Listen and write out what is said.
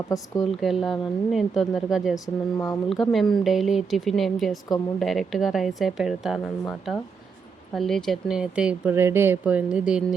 పాప స్కూల్కి వెళ్ళాలని నేను తొందరగా చేస్తున్నాను. మామూలుగా మేము డైలీ టిఫిన్ ఏం చేసుకోము, డైరెక్ట్గా రైసే పెడతానన్నమాట. పల్లీ చట్నీ అయితే ఇప్పుడు రెడీ అయిపోయింది. దీన్ని.